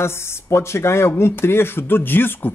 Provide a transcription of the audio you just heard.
Mas pode chegar em algum trecho do disco.